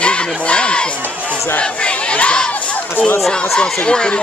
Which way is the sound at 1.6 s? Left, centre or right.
Left.